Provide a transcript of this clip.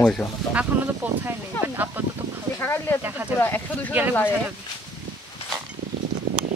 এখনো তো পৌঁছায়নি, বাট আপাতত ভালো। দেখা যাবে, গেলে বোঝা যাবে।